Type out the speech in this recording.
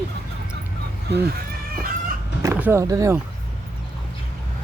আসো, এটা নিও।